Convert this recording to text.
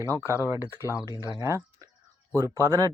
கறவை எடுத்துக்கலாம் அப்படின்றாங்க. ஒரு 18.